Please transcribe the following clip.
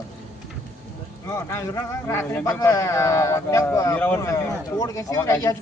ನಾವು ಇರಾಗ ರಾತ್ರಿ ಬಂದ.